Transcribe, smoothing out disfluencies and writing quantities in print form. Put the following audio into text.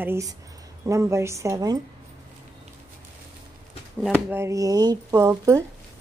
Sarees number 7, number 8 purple.